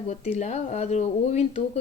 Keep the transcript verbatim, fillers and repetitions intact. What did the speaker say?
ಗೊತ್ತಿಲ್ಲ, ಆದರೂ ಹೂವಿನ ತೂಕ.